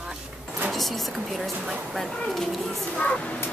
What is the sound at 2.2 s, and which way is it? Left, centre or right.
Speech, centre.